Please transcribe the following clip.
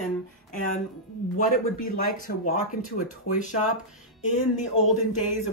And what it would be like to walk into a toy shop in the olden days.